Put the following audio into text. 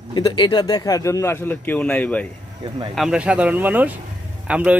কিন্তু এটা দেখার জন্য আসলে কেউ নাই ভাই, আমরা সাধারণ মানুষ, আমরা।